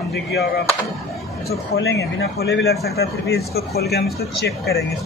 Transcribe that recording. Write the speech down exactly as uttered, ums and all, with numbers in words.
दिख गया होगा आपको। इसको खोलेंगे, बिना खोले भी लग सकता है, फिर भी इसको खोल के हम इसको चेक करेंगे।